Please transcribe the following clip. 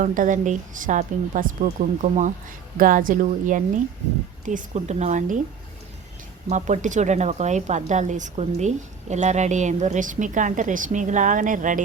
ఉంటుందండి షాపింగ్. పసుపు, కుంకుమ, గాజులు ఇవన్నీ తీసుకుంటున్నామండి. మా పొట్టి చూడండి, ఒకవైపు అద్దాలు తీసుకుంది, ఎలా రెడీ అయిందో. రష్మిక అంటే రష్మిక లాగానే రెడీ.